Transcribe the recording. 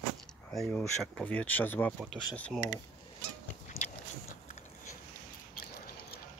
Ale już jak powietrza złapał, to się smuł.